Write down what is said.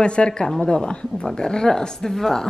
Influencerka modowa. Uwaga, raz, dwa.